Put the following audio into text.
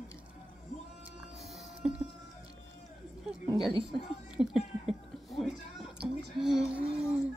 Ang galing.